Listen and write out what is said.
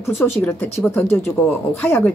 불쏘시개를 집어 던져주고 화약을.